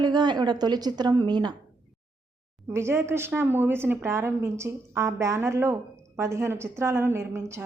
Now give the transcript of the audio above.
ఈవిడ తొలి చిత్రం మీనా. విజయకృష్ణ మూవీస్ని ప్రారంభించి ఆ బ్యానర్లో 15 చిత్రాలను నిర్మించారు.